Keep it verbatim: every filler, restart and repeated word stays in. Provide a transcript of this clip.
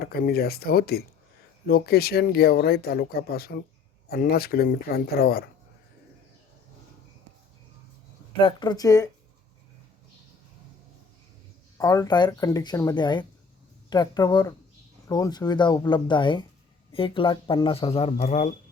कमी जास्त होतील. लोकेशन गेवराई तालुकापासून पन्नास किलोमीटर अंतरावर. ट्रॅक्टरचे ऑल टायर कंडिशनमध्ये आहेत. ट्रॅक्टरवर लोन सुविधा उपलब्ध आहे. एक लाख पन्नास हजार भराल.